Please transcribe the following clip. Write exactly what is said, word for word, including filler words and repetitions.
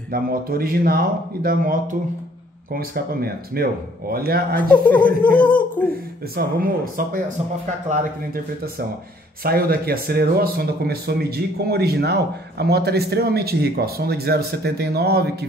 Da moto original e da moto com escapamento. Meu, olha a diferença. Pessoal, vamos só para só para ficar claro aqui na interpretação. Saiu daqui, acelerou, a sonda começou a medir. Com o original, a moto era extremamente rica. Ó, a sonda de zero vírgula setenta e nove, que